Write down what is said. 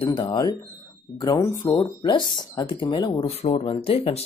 இருந்தால் ground floor plus அதுக்கு மேலே ஒரு ஃப்ளோர் வந்து.